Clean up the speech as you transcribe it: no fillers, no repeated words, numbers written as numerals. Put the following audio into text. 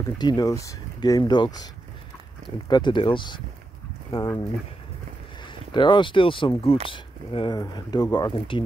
Argentinos, game dogs and Patterdales. There are still some good Dogo Argentino.